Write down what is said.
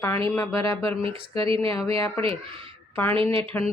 પાણીમાં બરાબર મિક્સ કરીને હવે આપણે પાણીને ઠંડુ.